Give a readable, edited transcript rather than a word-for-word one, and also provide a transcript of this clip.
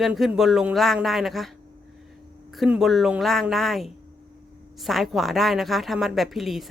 ลื่อนขึ้นบนลงล่างได้นะคะ ขึ้นบนลงล่างได้ ซ้ายขวาได้นะคะ ถ้ามัดแบบพี่หลี